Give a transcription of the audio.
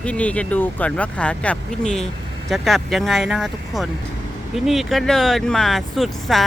พี่นีจะดูก่อนว่าขากลับพี่นีจะกลับยังไงนะคะทุกคน พี่นีก็เดินมาสุดสา